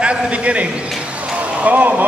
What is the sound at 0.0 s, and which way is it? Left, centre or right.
A man's voice, right.